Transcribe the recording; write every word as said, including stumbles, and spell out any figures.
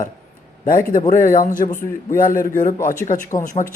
Belki de buraya yalnızca bu, bu yerleri görüp açık açık konuşmak için.